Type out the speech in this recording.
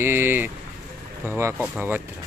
Ini bawa kok bawa.